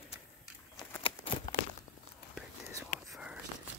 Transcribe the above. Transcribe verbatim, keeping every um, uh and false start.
Pick this one first.